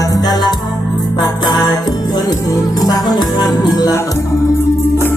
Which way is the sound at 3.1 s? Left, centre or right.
Left.